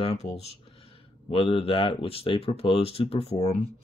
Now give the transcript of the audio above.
Examples, whether that which they propose to perform.